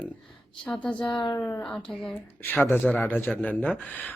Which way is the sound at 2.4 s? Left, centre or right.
Left.